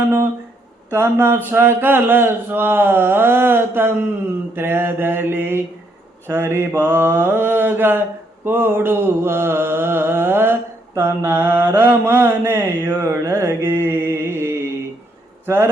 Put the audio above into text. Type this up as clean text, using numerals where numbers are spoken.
ತನ್ನ ಸಕಲ ಸ್ವಾತಂತ್ರ್ಯದಲ್ಲಿ ಸರಿಭಾಗ ಕೊಡುವ ತನ್ನ ಅರಮನೆಯೊಳಗೆ.